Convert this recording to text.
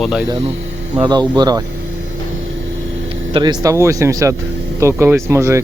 Вода йде, ну, треба убирати. 380, то колись може.